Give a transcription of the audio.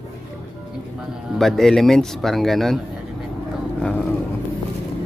Hindi mga Bad elements, parang ganon. Elemento. Oo.